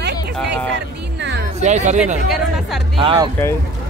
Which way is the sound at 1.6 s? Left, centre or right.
Right.